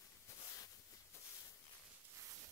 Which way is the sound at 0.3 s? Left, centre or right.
Left.